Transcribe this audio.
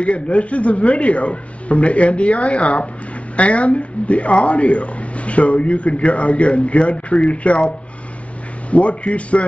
Again, this is the video from the NDI app and the audio. So you can, again, judge for yourself what you think.